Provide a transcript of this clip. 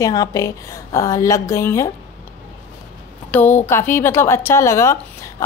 यहाँ पे लग गई हैं। तो काफ़ी मतलब अच्छा लगा।